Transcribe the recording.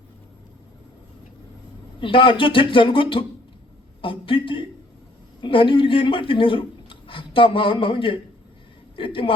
ನನ್ನ ಜೊತೆ ನನಗೊತ್ತು ಆ ಪ್ರೀತಿ. ನಾನು ಇವ್ರಿಗೆ ಏನು ಮಾಡ್ತೀನಿ ಅಂದರು ಅಂತ ಮಹಾನ್ ಭಾವಂಗೆ ಪ್ರೀತಿ.